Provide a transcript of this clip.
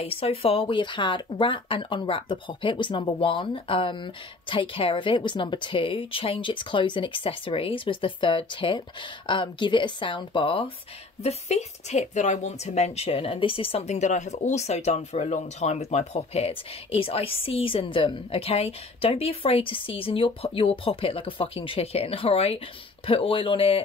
So far we have had wrap and unwrap the poppet was number 1, take care of it was number 2, change its clothes and accessories was the third tip, give it a sound bath. The fifth tip that I want to mention, and this is something that I have also done for a long time with my poppets, is I season them, okay? Don't be afraid to season your poppet like a fucking chicken, all right? Put oil on it.